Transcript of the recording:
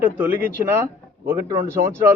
తొలగించిన 1-2 సంవత్సరాలు.